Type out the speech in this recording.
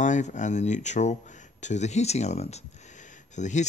And the neutral to the heating element. So the heating